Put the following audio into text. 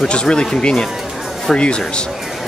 Which is really convenient for users.